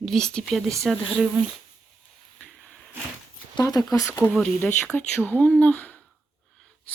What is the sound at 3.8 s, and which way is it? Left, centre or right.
Speech, left.